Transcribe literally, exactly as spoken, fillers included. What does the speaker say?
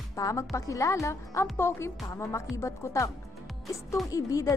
Pamagpakilala ang poking pamamakibat kutang. Istong ibida.